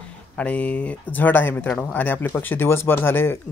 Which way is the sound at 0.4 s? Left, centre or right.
Centre.